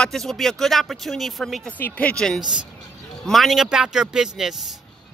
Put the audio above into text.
But this will be a good opportunity for me to see pigeons minding about their business.